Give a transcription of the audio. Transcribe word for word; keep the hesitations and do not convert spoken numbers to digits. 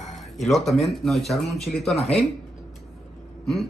Y luego también nos echaron un chilito Anaheim. ¿Mm?